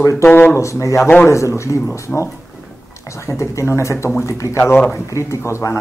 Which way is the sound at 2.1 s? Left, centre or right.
Centre.